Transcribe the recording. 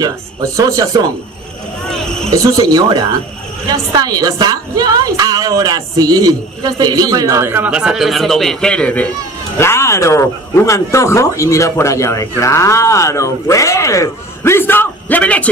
O socias son. Es su señora. Ya está, ya. ¿Ya está? Ya. Ahora sí. Qué Ya estoy lista para ir a lindo, ve. Vas a trabajar tener dos mujeres, ve. Claro, un antojo y mira por allá, ve. Claro, pues. ¿Listo? ¡Ya leche!